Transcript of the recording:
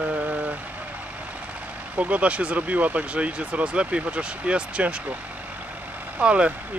Pogoda się zrobiła, także idzie coraz lepiej, chociaż jest ciężko. Ale